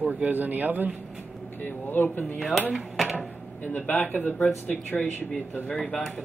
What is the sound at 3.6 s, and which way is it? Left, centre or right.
Speech, left.